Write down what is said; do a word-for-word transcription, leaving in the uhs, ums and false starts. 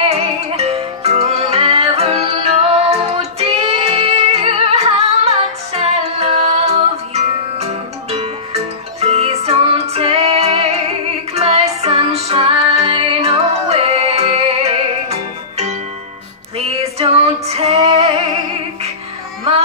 You'll never know, dear, how much I love you. Please don't take my sunshine away. Please don't take my